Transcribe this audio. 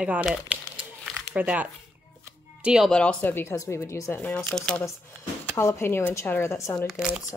I got it for that deal, but also because we would use it. And I also saw this jalapeno and cheddar that sounded good, so.